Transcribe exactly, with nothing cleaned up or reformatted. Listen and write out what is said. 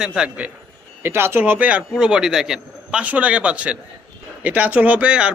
Same থাকবে। এটা আঁচল হবে আর পুরো বডি দেখেন, পাঁচশো টাকায় পাচ্ছেন। এটা আঁচল হবে আর।